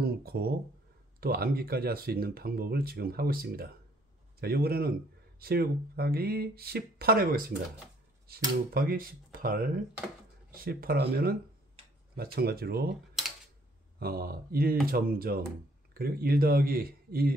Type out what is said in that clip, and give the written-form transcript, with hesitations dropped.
놓고 또 암기까지 할 수 있는 방법을 지금 하고 있습니다. 자, 이번에는 11 곱하기 18 해보겠습니다. 11 곱하기 18, 18 하면은 마찬가지로 1 점점, 그리고 1 더하기 2.